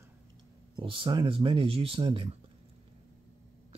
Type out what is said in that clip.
Will sign as many as you send him.